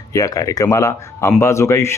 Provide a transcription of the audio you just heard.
या कार्यक्रमाला अंबाजोगाई.